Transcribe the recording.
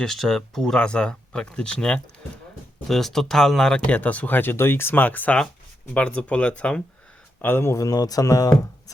Jeszcze pół raza praktycznie. To jest totalna rakieta, słuchajcie, do X-Maxa. Bardzo polecam. Ale mówię, no cena.